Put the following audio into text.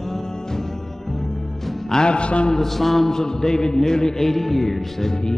I've sung the Psalms of David nearly 80 years, said he.